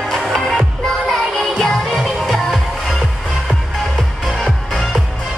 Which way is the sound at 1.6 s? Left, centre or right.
Centre.